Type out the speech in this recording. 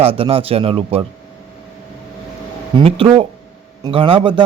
સાધના channel ઉપર. મિત્રો, ઘણા બધા.